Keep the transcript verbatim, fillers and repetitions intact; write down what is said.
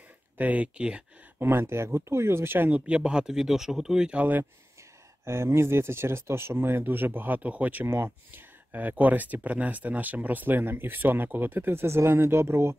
Деякі моменти, як готую. Звичайно, є багато відео, що готують, але мені здається, через те, що ми дуже багато хочемо користі принести нашим рослинам і все наколотити в це зелене добриво.